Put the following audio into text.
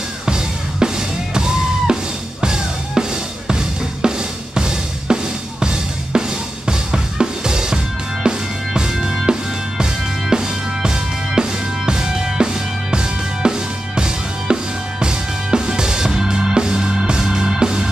(no speech)